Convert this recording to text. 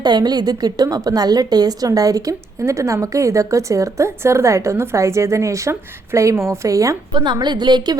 ടൈമിൽ ഇത് കിട്ടും. അപ്പോൾ നല്ല ടേസ്റ്റ് ഉണ്ടായിരിക്കും. എന്നിട്ട് നമുക്ക് ഇതൊക്കെ ചേർത്ത് ചെറുതായിട്ടൊന്ന് ഫ്രൈ ചെയ്തതിന് ശേഷം ഫ്ലെയിം ഓഫ് ചെയ്യാം. അപ്പോൾ നമ്മൾ ഇതിലേക്ക്